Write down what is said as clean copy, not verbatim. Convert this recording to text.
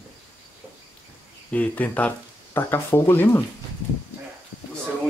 E tentar tacar fogo ali, mano. Você.